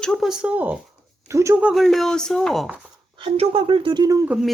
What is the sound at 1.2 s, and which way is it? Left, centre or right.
Speech, right.